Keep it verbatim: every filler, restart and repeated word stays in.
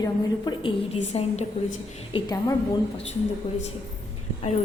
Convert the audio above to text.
রঙের উপর এই ডিজাইনটা করেছে, এটা আমার বোন পছন্দ করেছে। আর।